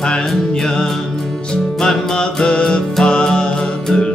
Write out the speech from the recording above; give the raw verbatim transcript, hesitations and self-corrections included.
Companions, my mother, father.